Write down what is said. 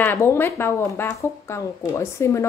Dài 4 m bao gồm 3 khúc cần của Shimano.